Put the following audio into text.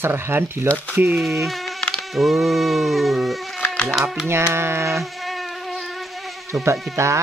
Serhan Dilot G. Tuh, gila apinya. Coba kita.